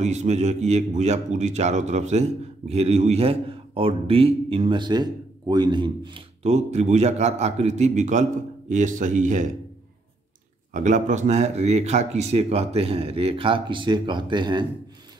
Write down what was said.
इसमें जो है कि एक भुजा पूरी चारों तरफ से घेरी हुई है, और डी इनमें से कोई नहीं। तो त्रिभुजाकार आकृति विकल्प ए सही है। अगला प्रश्न है, रेखा किसे कहते हैं? रेखा किसे कहते हैं?